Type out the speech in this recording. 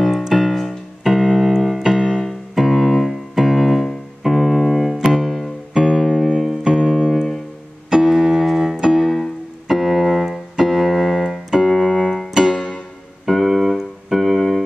(no speech)